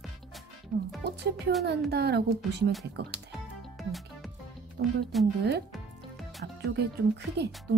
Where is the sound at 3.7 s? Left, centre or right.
Centre.